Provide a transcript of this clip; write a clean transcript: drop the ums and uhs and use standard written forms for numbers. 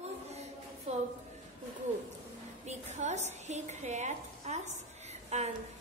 For good, because He created us and.